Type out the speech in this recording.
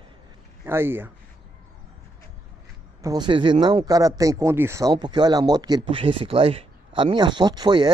Aí, ó. Pra vocês verem, não, o cara tem condição, porque olha a moto que ele puxa reciclagem. A minha sorte foi